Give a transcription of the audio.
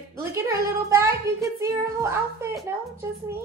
Look at her little bag. You can see her whole outfit. No, just me.